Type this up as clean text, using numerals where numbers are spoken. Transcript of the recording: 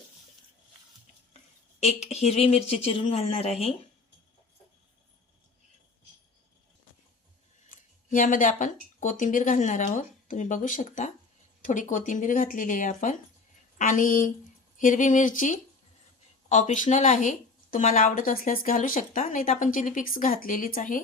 एक हिरवी मिरची चिरून घालणार आहे. यामध्ये आपण कोथिंबीर घालणार आहोत. तुम्ही बघू शकता थोडी कोथिंबीर घातलेली आहे आपण. आणि हिरवी मिरची ऑप्शनल आहे, तुम्हाला आवडत असल्यास घालू शकता, नाही तर आपण चिली फ्लेक्स घातलेलीच आहे.